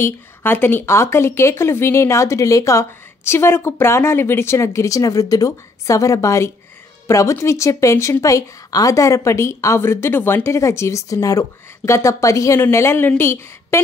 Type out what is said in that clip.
అతని ఆకలి కేకలు వినే నాదుడు లేక చివరకు ప్రాణాలు విడిచిన గిరిజన వృద్ధుడు సవరబారి. ప్రభుత్వం ఇచ్చే పెన్షన్పై ఆధారపడి ఆ వృద్ధుడు ఒంటరిగా జీవిస్తున్నాడు. గత 15 నెలల నుండి.